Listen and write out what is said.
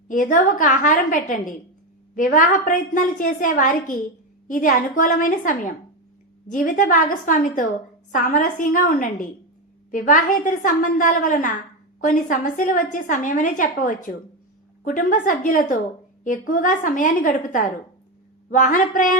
ఏదో ఒక ఆహారం పెట్టండి. వివాహ ప్రయత్నాలు చేసే వారికి ఇది అనుకూలమైన సమయం. జీవిత భాగస్వామితో సామరస్యంగా ఉండండి. వివాహేతర సంబంధాల వలన కొన్ని సమస్యలు వచ్చే సమయమనే చెప్పవచ్చు. కుటుంబ సభ్యులతో ఎక్కువగా సమయాన్ని గడుపుతారు. వాహన ప్రయాణం.